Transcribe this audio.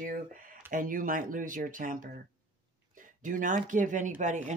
You, and you might lose your temper. Do not give anybody